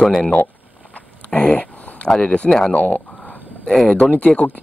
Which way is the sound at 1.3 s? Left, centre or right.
Left.